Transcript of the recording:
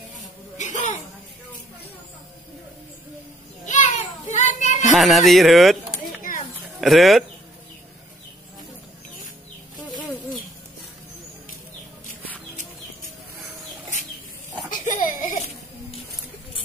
Hana di rhot. Rhot.